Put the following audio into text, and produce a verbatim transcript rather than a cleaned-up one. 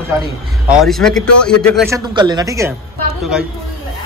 और इसमें किट्टो ये डेकोरेशन तुम कर लेना, ठीक है। तो गाइस।